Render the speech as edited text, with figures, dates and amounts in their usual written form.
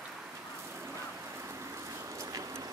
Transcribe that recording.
(no speech)